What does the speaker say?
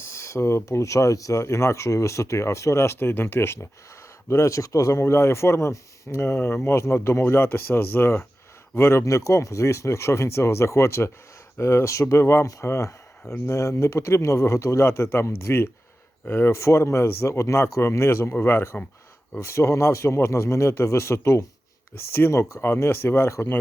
Получаються інакшої висоти, а все решта ідентичне. До речі, хто замовляє форми, можна домовлятися з виробником, звісно, якщо він цього захоче, щоб вам не потрібно виготовляти там дві форми з однаковим низом і верхом. Всього-навсього можна змінити висоту стінок, а низ і верх одної.